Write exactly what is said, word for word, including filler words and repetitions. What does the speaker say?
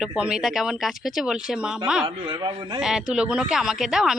তো পমিতা কেমন কাজ করছে, বলছে মা মা তুলোগুলোকে আমাকে দাও, আমি।